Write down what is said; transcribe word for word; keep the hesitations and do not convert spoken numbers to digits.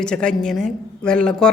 കഞ്ഞിയാണ്. വെള്ളം.